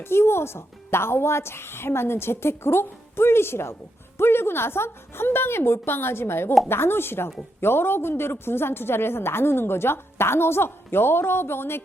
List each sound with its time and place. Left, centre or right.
0.0 s a woman's voice: left